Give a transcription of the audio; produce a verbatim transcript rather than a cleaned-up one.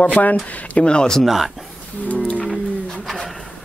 Plan, even though it's not. Mm, okay.